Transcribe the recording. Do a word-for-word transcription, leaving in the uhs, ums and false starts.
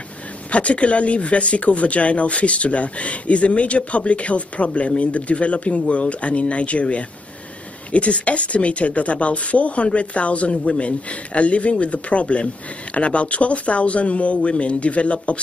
Particularly vesicovaginal fistula, is a major public health problem in the developing world and in Nigeria. It is estimated that about four hundred thousand women are living with the problem and about twelve thousand more women develop.